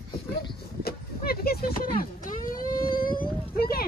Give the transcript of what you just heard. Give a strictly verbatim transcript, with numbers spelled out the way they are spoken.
Ué, por que você tá chorando? Por quê?